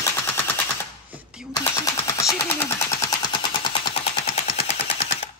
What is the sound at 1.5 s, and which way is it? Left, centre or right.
Machine gun, centre.